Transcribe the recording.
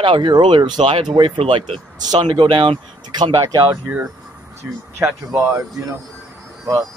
Out here earlier, so I had to wait for like the sun to go down to come back out here to catch a vibe, you know. But